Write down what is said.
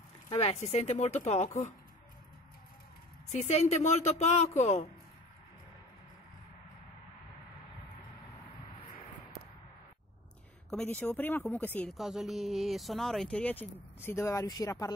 Vabbè, si sente molto poco. Si sente molto poco! Come dicevo prima, comunque sì, il coso lì sonoro in teoria si doveva riuscire a parlare.